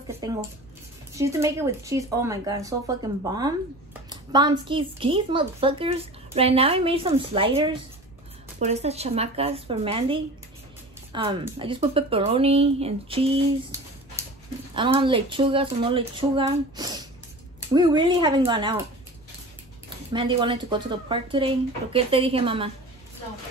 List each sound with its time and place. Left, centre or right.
0.2 s speech: centre
13.7 s a sound: centre
14.2 s dog: centre
14.8 s speech: centre
20.1 s speech: centre